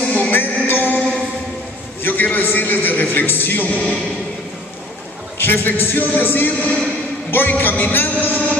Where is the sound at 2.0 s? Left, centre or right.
Left.